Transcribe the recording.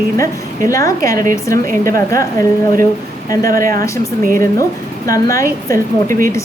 ചെയ്യുന്ന എല്ലാ കാൻഡിഡേറ്റ്സിനും എന്റെ വക ഒരു, എന്താ പറയുക, ആശംസ നേരുന്നു. നന്നായി സെൽഫ് മോട്ടിവേറ്റ്.